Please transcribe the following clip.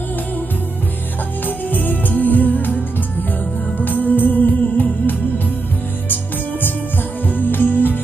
爱你定定梦，真情爱你。